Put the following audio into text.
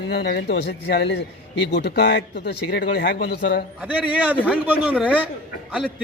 ನಡೆಯುವಂಥ ವಸತಿ ಶಾಲೆಯಲ್ಲಿ ಈ ಗುಟ್ಕಾ ಆಗ್ತದೆ, ಸಿಗರೇಟ್ಗಳು ಹೇಗೆ ಬಂದು ಸರ್? ಅದೇ ರೀ, ಅದು ಹೆಂಗ್ ಬಂದು ಅಂದ್ರೆ ಅಲ್ಲಿ.